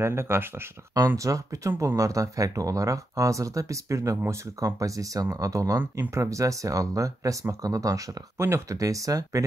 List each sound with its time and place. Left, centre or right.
0.0 s speech: right
1.0 s speech: right
5.8 s speech: right